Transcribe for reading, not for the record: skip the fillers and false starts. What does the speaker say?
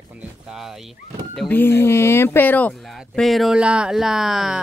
Condensada ahí. Bien, pero la.